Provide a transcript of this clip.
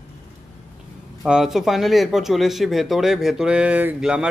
So finally এরপর চলে এসেছি ভেতরে। ভেতরে গ্ল্যামার।